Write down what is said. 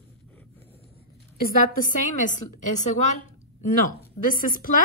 Is that the same? ¿Es igual? No. This is plus.